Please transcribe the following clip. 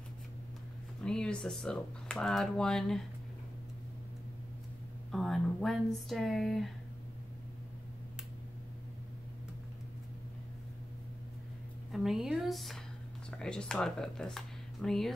I'm gonna use this little plaid one on Wednesday. I'm gonna use, sorry, I just thought about this. I'm gonna use